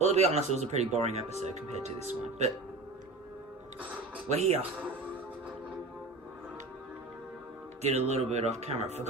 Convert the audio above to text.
Well, to be honest, it was a pretty boring episode compared to this one, but we're here. Did a little bit off camera. Forgot.